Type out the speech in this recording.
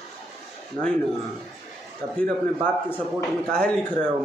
नहीं ना? तो फिर अपने बाप के सपोर्ट में काहे लिख रहे हो?